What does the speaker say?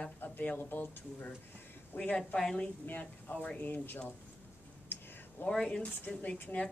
Available to her. We had finally met our angel. Laura instantly connected.